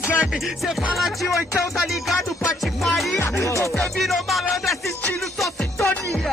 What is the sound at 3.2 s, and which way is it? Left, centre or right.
Music, left.